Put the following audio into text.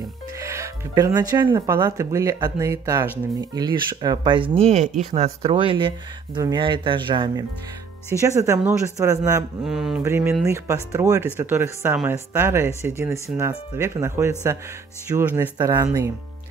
Первоначально палаты были одноэтажными, и лишь позднее их надстроили двумя этажами. Сейчас это множество разновременных построек, из которых самая старая, середины 17 века, находится с южной стороны.